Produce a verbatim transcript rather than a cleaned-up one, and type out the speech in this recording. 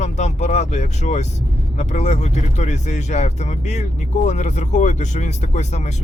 Вам дам пораду, якщо ось на прилеглу територію заїжджає автомобіль, ніколи не розраховуйте, що він з такою самою.